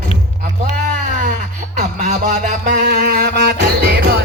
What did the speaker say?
అమ్మా అమ్మా బోదమ్మా మా తల్లి.